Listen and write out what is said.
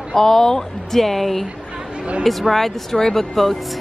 All day is ride the Storybook boats.